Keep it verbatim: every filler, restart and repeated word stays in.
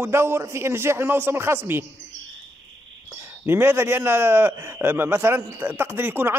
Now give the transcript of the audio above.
دور في إنجاح الموسم الخاص به. لماذا؟ لأن مثلا تقدر يكون.